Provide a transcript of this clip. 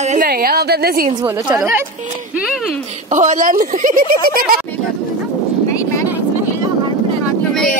नहीं, अब अपने अपने सीन्स बोलो, चलो। हॉरन। नहीं, मैं।